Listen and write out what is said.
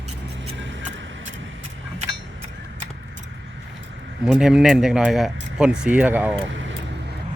หมุนให้มันแน่นจักหน่อยก็พ่นสีแล้วก็เอาออก